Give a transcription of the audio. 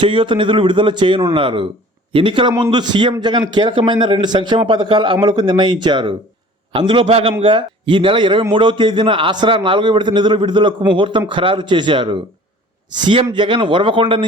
చేయూత నిధులు విడుదల చేయనున్నారు. ఎన్నికల ముందు సీఎం జగన్ కీలకమైన రెండు సంక్షేమ పథకాల అమలుకు నిర్ణయించారు. అందులో భాగంగా ఈ నెల 23వ తేదీన ఆసరా నాలుగో విడత నిధుల విడుదలకు ముహూర్తం ఖరారు చేశారు. సీఎం జగన్ ఉరవకొండ.